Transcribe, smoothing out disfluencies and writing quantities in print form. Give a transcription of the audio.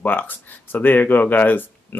Box. So there you go, guys.